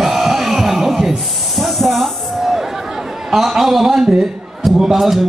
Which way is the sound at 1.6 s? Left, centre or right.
Centre.